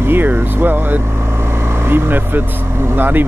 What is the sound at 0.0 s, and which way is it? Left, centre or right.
Speech, right.